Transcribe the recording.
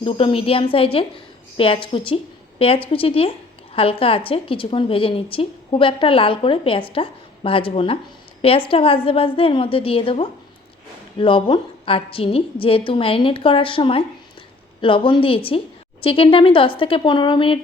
দুটো মিডিয়াম সাইজের পেঁয়াজ কুচি। পেঁয়াজ কুচি দিয়ে হালকা আছে কিছুক্ষণ ভেজে নিচ্ছি। খুব একটা লাল করে পেঁয়াজটা ভাজবো না। পেঁয়াজটা ভাজতে ভাজতে এর মধ্যে দিয়ে দেবো লবণ আর চিনি। যেহেতু ম্যারিনেট করার সময় লবণ দিয়েছি। চিকেনটা আমি 10 থেকে 15 মিনিট।